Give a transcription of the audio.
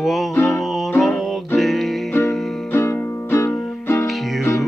On all day. Q.